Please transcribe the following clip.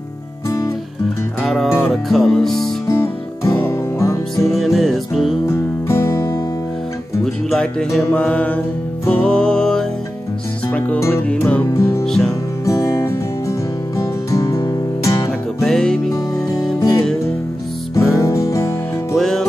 Out of all the colors, all I'm seeing is blue. Would you like to hear my voice sprinkled with emotion? Like a baby in his birth. Well,